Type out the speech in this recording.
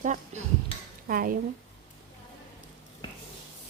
Sa. Sayang.